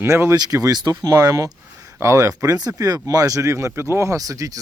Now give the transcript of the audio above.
Невеличкий виступ маємо, але в принципі майже рівна підлога, сидіти.